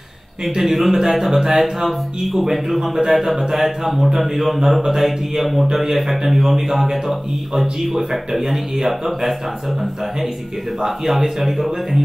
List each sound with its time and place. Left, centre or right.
0.6 s speech: centre
0.9 s a man's voice: centre
11.1 s a man's voice: centre